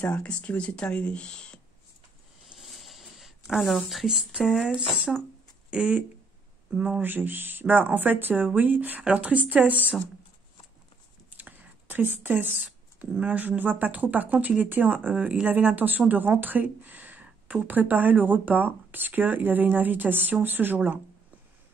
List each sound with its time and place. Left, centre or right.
0.0 s speech: left
2.4 s a sound: centre
5.7 s speech: right
7.0 s speech: right
11.2 s whispering: right
12.1 s speech: right